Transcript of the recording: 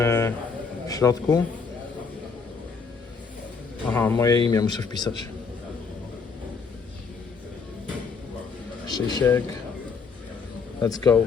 W środku. Aha, moje imię muszę wpisać. Krzysiek. Let's go.